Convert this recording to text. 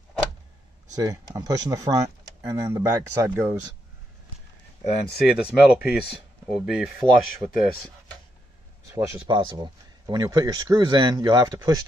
See, I'm pushing the front and then the back side goes. And see, this metal piece will be flush with this, as flush as possible. And when you put your screws in, you'll have to push